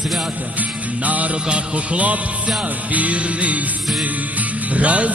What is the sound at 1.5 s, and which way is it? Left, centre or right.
Music, right.